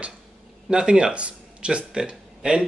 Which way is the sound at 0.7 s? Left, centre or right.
Right.